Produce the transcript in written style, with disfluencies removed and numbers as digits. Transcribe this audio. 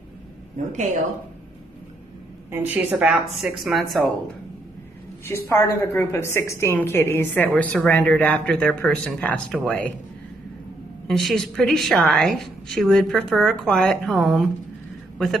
No tail. And she's about 6 months old. She's part of a group of 16 kitties that were surrendered after their person passed away. And she's pretty shy. She would prefer a quiet home with a